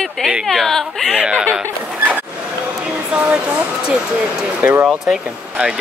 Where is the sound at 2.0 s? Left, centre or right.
Right.